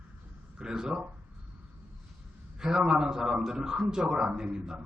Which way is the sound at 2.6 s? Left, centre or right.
Centre.